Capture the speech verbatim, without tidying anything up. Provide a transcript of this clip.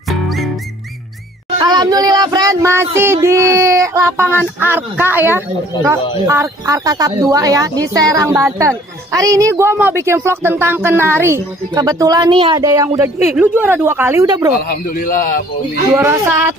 Alhamdulillah friend, masih di lapangan Arka ya, Ar Arka Cup dua ya, di Serang, Banten. Hari ini gue mau bikin vlog tentang kenari. Kebetulan nih ada yang udah, ih, lu juara dua kali udah bro. Alhamdulillah, Pomi. Juara satu.